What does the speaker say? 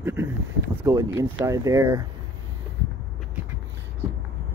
Let's go in the inside there.